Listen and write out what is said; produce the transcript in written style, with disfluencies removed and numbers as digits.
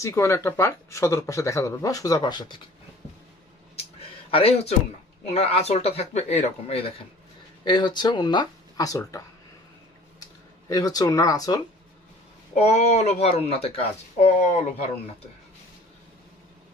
চিকন একটা পাড় সদর পাশে দেখা যাবে বা সোজা পাশে থেকে। আর এই হচ্ছে ওড়না, ওড়নার আঁচলটা থাকবে এইরকম। এই দেখেন, এই হচ্ছে ওড়না আঁচলটা, এই হচ্ছে ওড়নার আঁচল। অল ওভার ওড়নাতে কাজ, অল ওভার ওড়নাতে।